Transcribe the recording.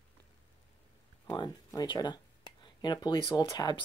Hold on, let me try to, I'm gonna pull these little tabs.